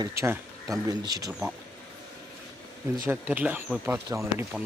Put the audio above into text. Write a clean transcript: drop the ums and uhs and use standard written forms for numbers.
ஆயிடுச்சேன். தம்பி எந்திரிச்சிட்டு இருப்பான். எந்திரிச்சா தெரில, போய் பார்த்துட்டு அவனை ரெடி பண்ண.